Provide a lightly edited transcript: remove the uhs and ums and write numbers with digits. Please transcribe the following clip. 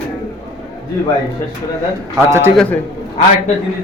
জি ভাই, শেষ করে দেন। আচ্ছা, ঠিক আছে। আর একটা জিনিস।